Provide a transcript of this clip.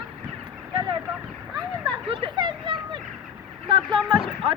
Gel Erdal. Anne bak Tut. Saklambaç.